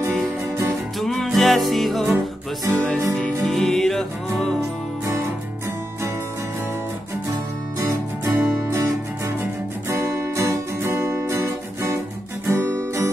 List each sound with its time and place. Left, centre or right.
0.9 s music: centre
2.7 s music: centre
4.6 s music: right
7.8 s music: right
9.8 s guitar: right